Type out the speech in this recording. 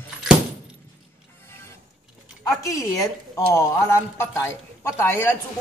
啊，既然哦，啊，咱北台咱主。